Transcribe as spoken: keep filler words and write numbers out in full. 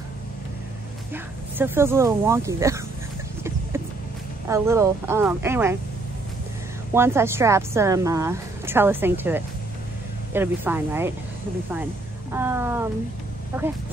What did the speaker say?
Yeah, still feels a little wonky though. A little, um, anyway, once I strap some uh, trellising to it, it'll be fine, right? It'll be fine. Um, okay.